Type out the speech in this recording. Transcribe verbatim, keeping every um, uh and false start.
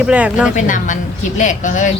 ลิปแรกเนาะ ได้ไปนำมันคลิปแรกก็เลย